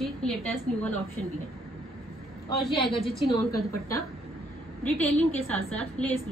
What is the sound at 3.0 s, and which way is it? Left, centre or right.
A woman's voice, centre.